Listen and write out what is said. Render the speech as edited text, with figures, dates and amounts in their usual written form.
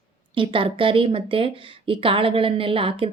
ಈ ತರಕಾರಿ ಮತ್ತು ಈ ಕಾಳುಗಳನ್ನೆಲ್ಲ.